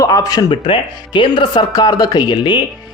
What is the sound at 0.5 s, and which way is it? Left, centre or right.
Speech, left.